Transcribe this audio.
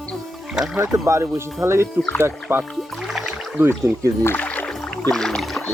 এখন হয়তো বাড়ি বসে থাকলে টুকটাক পাচ্ছি 2-3 কেজি 3।